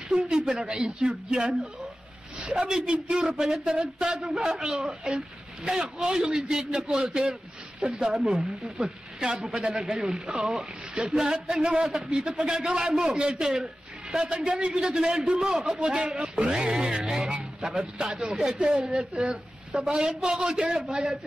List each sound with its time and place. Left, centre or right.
0.3 s a man's voice: centre
3.7 s a sound: right
4.1 s speech: centre
4.4 s a man's voice: centre
8.8 s a man's voice: centre
16.3 s a sound: centre
18.0 s a man's voice: centre